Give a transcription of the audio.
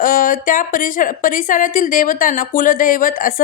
त्या परिसरातील देवतांना कुलदैवत असं.